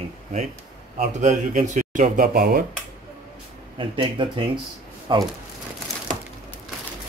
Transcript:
right? After that you can switch off the power and take the things out.